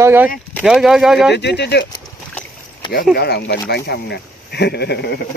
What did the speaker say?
Rồi. Rồi. Chứ. Rớt đó là ông Bình bán xong nè.